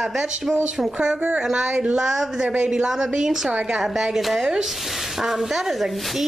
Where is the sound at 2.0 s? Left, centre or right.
Centre.